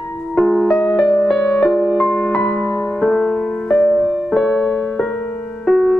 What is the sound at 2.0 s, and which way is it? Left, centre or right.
Music, centre.